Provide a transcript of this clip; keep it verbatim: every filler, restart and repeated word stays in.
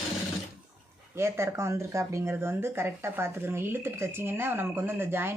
ஏற்ற இறக்கம் வந்திருக்கா அப்படிங்கிறது வந்து கரெக்டாக பார்த்துக்குங்க. இழுத்துட்டு தைச்சிங்கன்னா நமக்கு வந்து அந்த ஜாயிண்ட்.